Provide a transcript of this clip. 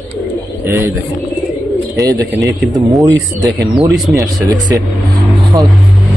এই দেখেন, এই দেখেন, এ কিন্তু মরিচ দেখেন, মরিচ নিয়ে আসছে, দেখছে।